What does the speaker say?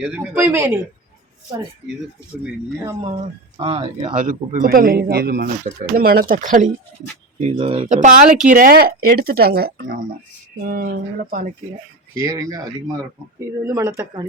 குப்பை மேனி. இது குப்பைமேனி. ஆமாம். அது குப்பைமேனி. இது மணத்தக்காளி. இந்த மணத்தக்காளி. இது இந்த பாலக்கீரை எடுத்துட்டாங்க. ஆமாம். இதில் பாலக்கீரை. கீரைங்க அதிகமாக இருக்கும். இது வந்து மணத்தக்காளி.